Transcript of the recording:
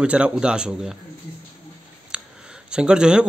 बेचारा उदास हो गया। शंकर जो है।